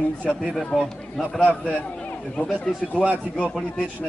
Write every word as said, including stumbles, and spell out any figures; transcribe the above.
Inicjatywę, bo naprawdę w obecnej sytuacji geopolitycznej.